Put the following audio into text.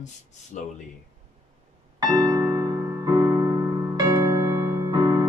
Slowly.